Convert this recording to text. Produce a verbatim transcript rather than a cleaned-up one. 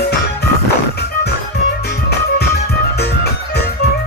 (no speech)